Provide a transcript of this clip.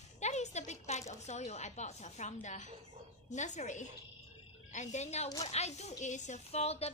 That is the big bag of soil I bought from the nursery. And then what I do is for the